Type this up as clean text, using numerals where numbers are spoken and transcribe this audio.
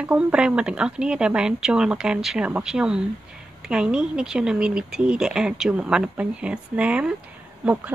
គមន៍ប្រិយមិត្តទាំងអស់គ្នាដែលបានចូលមកកាន់ Channel របស់ខ្ញុំ។ ថ្ងៃនេះនាងខ្ញុំនឹងមានវិធីដែលអាចជួយបំបាត់បញ្ហាស្នាមមុខ។